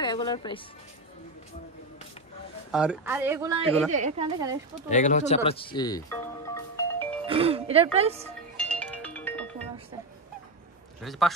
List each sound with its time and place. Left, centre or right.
0.0 s speech: centre
2.7 s speech: centre
3.9 s speech: centre
4.8 s speech: left
7.2 s speech: centre
8.5 s music: centre
11.0 s a man's voice: centre